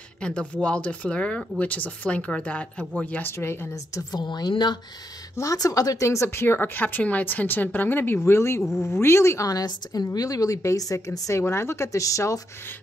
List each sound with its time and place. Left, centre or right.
0.2 s speech: centre
3.3 s speech: left
3.7 s a woman's voice: left
5.3 s speech: left
8.2 s speech: left
9.5 s speech: left
11.4 s speech: left